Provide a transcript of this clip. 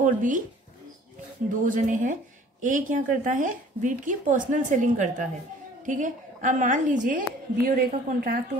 और बी दो जने हैं, ए क्या करता है, वीट की पर्सनल सेलिंग करता है, ठीक है। अब मान लीजिए बी और ए का कॉन्ट्रैक्ट।